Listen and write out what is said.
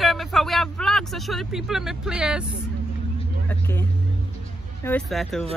Me for we have vlogs, so show the people in my place. Okay. Now we start over.